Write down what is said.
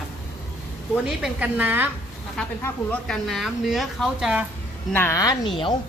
ตัวนี้เป็นกันน้ำนะครับ เป็นผ้าคลุมรถกันน้ำเนื้อเขาจะหนาเหนียว